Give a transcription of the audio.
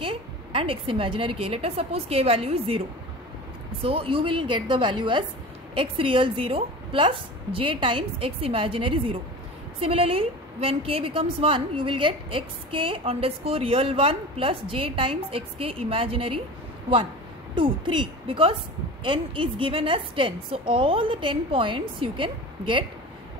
K and x imaginary k. Let us suppose k value is 0. So you will get the value as x real 0 plus j times x imaginary 0. Similarly, when k becomes 1, you will get xk underscore real 1 plus j times xk imaginary 1, 2, 3, because n is given as 10. So all the 10 points you can get.